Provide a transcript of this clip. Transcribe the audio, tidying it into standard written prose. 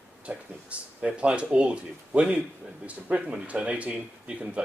techniques. They apply to all of you. When you, at least in Britain, when you turn 18, you can vote.